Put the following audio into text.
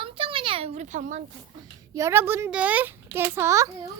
엄청 많이 해요. 우리 방망이. 여러분들께서.